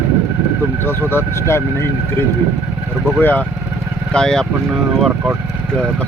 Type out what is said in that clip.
तुमचासुद्धा stamina increase होईल. तर बघूया काय आपण वर्कआउट.